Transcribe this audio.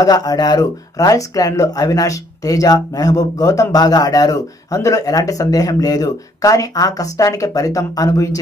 బాగా ఆడారు. Royals clan లో అవినాష్, తేజ, మెహబూబ్, గౌతమ్ బాగా ఆడారు, అందులో ఎలాంటి సందేహం లేదు. కానీ ఆ కష్టానికి ఫలితం అనుభవించే.